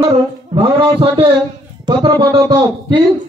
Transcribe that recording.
भाऊराव साठे पत्र पाठवतात की.